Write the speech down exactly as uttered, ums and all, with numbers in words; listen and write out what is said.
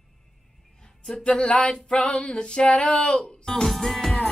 Took the light from the shadows.